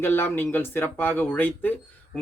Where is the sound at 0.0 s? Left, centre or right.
Left.